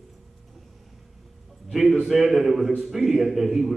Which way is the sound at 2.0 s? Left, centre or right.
Centre.